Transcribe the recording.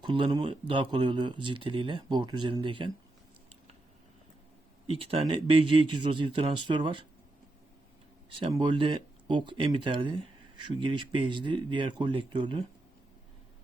Kullanımı daha kolay oluyor zil teliyle board üzerindeyken. İki tane BC237 transistör var. Sembolde ok emitterdi. Şu giriş base'di. Diğer kollektördü.